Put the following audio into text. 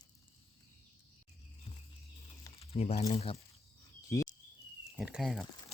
นี่บานหนึ่งครับ เห็ดไข่ครับ